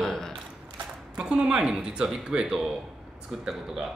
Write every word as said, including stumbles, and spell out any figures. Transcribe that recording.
はいはい。まあ、この前にも実はビッグベイトを作ったことが。